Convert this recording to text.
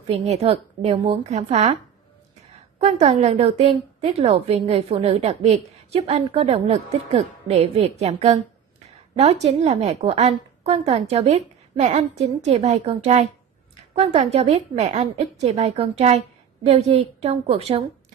Vì nghệ thuật đều muốn khám phá. Quang Toàn lần đầu tiên tiết lộ về người phụ nữ đặc biệt giúp anh có động lực tích cực để việc giảm cân. Đó chính là mẹ của anh. Quang Toàn cho biết mẹ anh chính chê bai con trai. Quang Toàn cho biết mẹ anh ít chê bai con trai, điều gì trong cuộc sống.